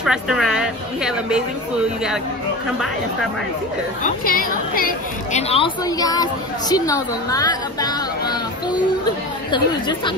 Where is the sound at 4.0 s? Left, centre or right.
Left.